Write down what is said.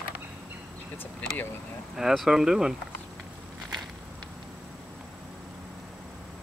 Should get some video of that. That's what I'm doing.